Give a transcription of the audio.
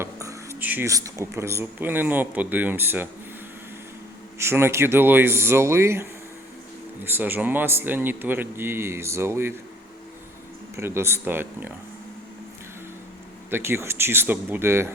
Так, чистку призупинено. Подивимося, що накидало із золи. І сажомасляні тверді, і золи предостатньо. Таких чисток буде.